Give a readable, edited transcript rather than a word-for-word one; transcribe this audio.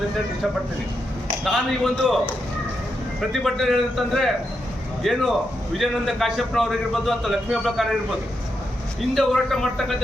ಅಂತ ಇಷ್ಟಪಡ್ತೀನಿ. ನಾನು ಈ ಒಂದು ಪ್ರತಿಭಟನೆ ಏನಂತಂದ್ರೆ, ಏನು ವಿಜಯಾನಂದ ಕಾಶಪ್ಪನವರಿಗಿರ್ಬೋದು ಅಥವಾ ಲಕ್ಷ್ಮೀ ಹೆಬ್ಬಾಳ್ಕರ್ ಇರ್ಬೋದು, ಹಿಂದೆ ಹೋರಾಟ ಮಾಡ್ತಕ್ಕಂಥ.